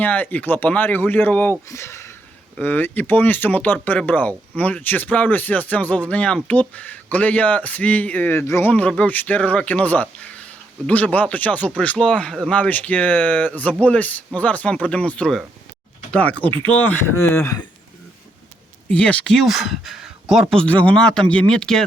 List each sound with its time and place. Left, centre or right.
0.0 s speech: left
1.7 s a sound: left
2.6 s speech: left
11.9 s speech: centre; by 17.0 s left
17.2 s speech: left
18.9 s speech: left
19.5 s speech: centre
20.7 s speech: left
20.9 s speech: centre